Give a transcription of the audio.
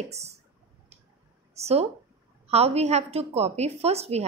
So how we have to copy? First we